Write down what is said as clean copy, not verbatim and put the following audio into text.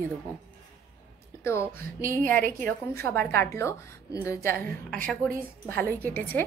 দেবো। তো নিউ ইয়ারে কীরকম সবার কাটলো, আশা করি ভালোই কেটেছে।